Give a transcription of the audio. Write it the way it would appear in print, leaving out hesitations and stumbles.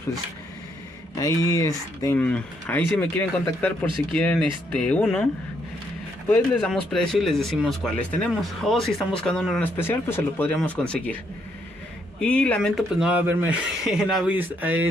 Pues ahí si me quieren contactar por si quieren uno, pues les damos precio y les decimos cuáles tenemos. O si están buscando uno en especial, pues se lo podríamos conseguir. Y lamento pues no haberme